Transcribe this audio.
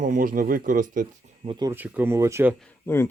Можна використати моторчик омивача. Ну, він